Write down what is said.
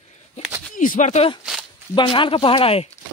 इस बार तो बंगाल का पहाड़ आए।